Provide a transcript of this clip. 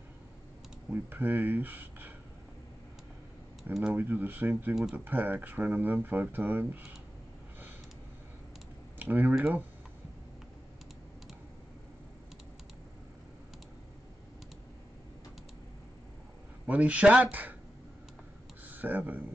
We paste. And now we do the same thing with the packs. Random them 5 times. And here we go. Money shot. 7.